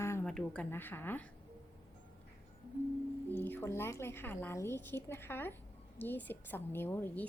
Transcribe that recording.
างมาดูกันนะคะ มีคนแรกเลยค่ะลาลี่คิดนะคะ 22 นิ้วหรือ